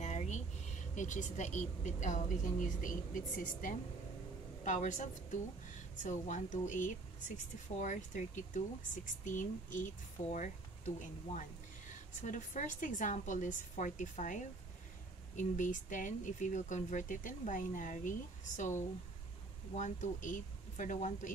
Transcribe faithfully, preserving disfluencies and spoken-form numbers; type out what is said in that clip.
Which is the eight bit, uh, we can use the eight bit system, powers of two, so one, two, eight, sixty-four, thirty-two, sixteen, eight, four, two, and one. So the first example is forty-five in base ten. If we will convert it in binary, so one, two, eight, for the one, two, eight.